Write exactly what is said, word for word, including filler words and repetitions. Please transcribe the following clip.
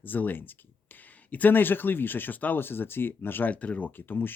Зеленський. І це найжахливіше, що сталося за ці, на жаль, три роки, тому що.